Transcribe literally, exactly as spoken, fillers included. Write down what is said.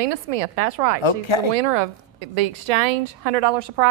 Gina Smith, that's right. Okay. She's the winner of the Exchange hundred dollar surprise.